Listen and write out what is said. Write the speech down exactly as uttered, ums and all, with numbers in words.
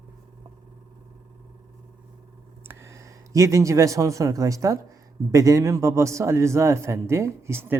Yedinci ve son soru arkadaşlar. Bedenimin babası Ali Rıza Efendi hisleri.